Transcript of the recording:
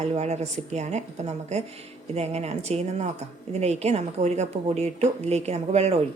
ഹൽവയുടെ റെസിപ്പിയാണ്. അപ്പോൾ നമുക്ക് ഇതെങ്ങനെയാണ് ചെയ്യുന്നതെന്ന് നോക്കാം. ഇതിലേക്ക് നമുക്ക് 1 കപ്പ് പൊടിയിട്ടു. ഇതിലേക്ക് നമുക്ക് വെള്ളം ഒഴിക്കാം.